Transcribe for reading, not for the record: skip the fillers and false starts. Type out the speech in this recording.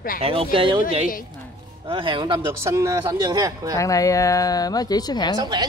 Hàng ok nha quý anh chị. Đó, hàng tâm được xanh xanh dân ha. Hàng này mới chỉ xuất hiện. Sống khỏe.